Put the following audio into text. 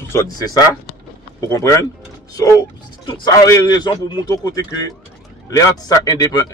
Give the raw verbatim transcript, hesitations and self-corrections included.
Tout sa di se sa, ou konprann? So, tout sa yo e rezon pou moutre kote ke lè atis sa.